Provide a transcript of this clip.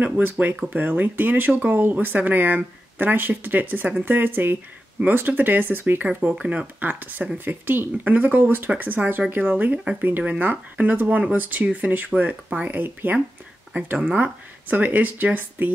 Was wake up early. The initial goal was 7 AM, then I shifted it to 7:30. Most of the days this week I've woken up at 7:15. Another goal was to exercise regularly. I've been doing that. Another one was to finish work by 8 PM. I've done that. So it is just the